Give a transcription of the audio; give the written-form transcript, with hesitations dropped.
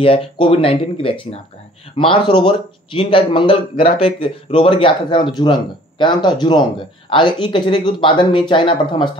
है कोविड-19 की वैक्सीन आपका है। मार्स रोवर, चीन का एक मंगल ग्रह पे एक रोवर गया था, जुरंग, क्या नाम था? जुरोंग। आगे ई कचरे के उत्पादन में चाइना प्रथम स्थान।